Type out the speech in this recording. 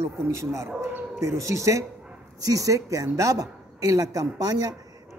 Lo comisionaron. Pero sí sé que andaba en la campaña.